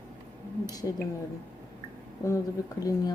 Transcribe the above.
Bir şey demiyorum. Bunu da bir clean.